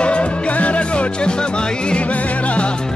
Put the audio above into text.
ገረዶ ጨለማ ይበራ።